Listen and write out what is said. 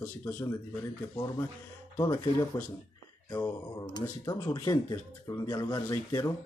Situación de diferente forma, todo aquello pues necesitamos urgente dialogar, reitero.